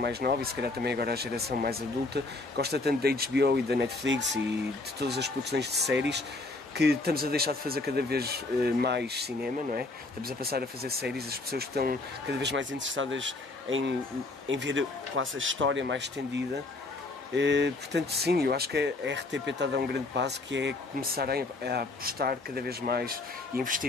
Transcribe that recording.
Mais nova e se calhar também agora a geração mais adulta gosta tanto da HBO e da Netflix e de todas as produções de séries que estamos a deixar de fazer cada vez mais cinema, não é? Estamos a passar a fazer séries, as pessoas estão cada vez mais interessadas em ver quase a história mais estendida. Portanto, sim, eu acho que a RTP está a dar um grande passo, que é começar a apostar cada vez mais e investir.